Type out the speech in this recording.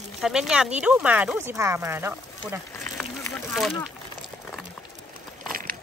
คันแม่นยามนี้ดูมาดูสิพามาเนาะ พู้นน่ะ ทุกคน